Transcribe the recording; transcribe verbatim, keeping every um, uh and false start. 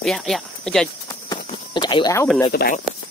Dạ, dạ, nó chơi, nó chạy vô áo mình rồi các bạn.